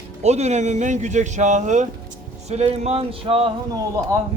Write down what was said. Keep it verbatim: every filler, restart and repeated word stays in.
O dönemin Mengücek Şahı Süleyman Şah'ın oğlu Ahmet.